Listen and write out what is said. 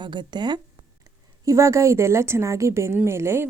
ಆಗುತ್ತೆ. ಇವಾಗ ಇದೆಲ್ಲ ಚೆನ್ನಾಗಿ ಬೆಂದಮೇಲೆ.